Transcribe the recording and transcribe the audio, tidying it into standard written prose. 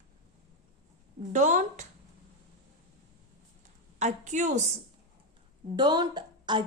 Don't accuse. Don't.